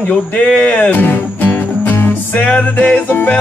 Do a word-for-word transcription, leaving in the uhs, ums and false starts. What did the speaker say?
You're dead. Saturday's a